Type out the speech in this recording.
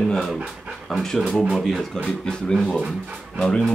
I'm sure the whole body has got it, is ringworm. Now ringworm.